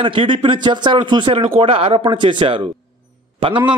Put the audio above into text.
టీడీపీని చేర్చాలని చూశారని కూడా ఆరోపణ చేశారు.